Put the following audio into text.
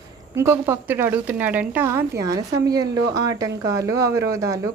ఇంకొక భక్తుడు అడుగుతున్నాడంట, ధ్యాన సమయంలో ఆటంకాలు అవరోధాలు